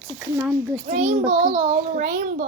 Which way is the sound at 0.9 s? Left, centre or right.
Right.